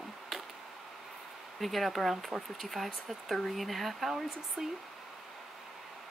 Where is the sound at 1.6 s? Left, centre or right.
Centre.